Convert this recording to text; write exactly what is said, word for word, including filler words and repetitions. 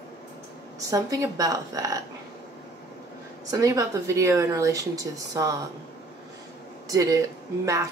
Something about that. Something about the video in relation to the song didn't match.